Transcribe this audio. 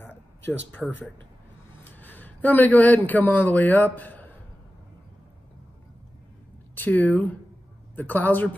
Just perfect. Now I'm going to go ahead and come all the way up to the Clouser